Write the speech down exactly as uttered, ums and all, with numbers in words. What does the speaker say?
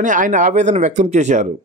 అని ఆయన ఆవేదన వ్యక్తం చేశారు.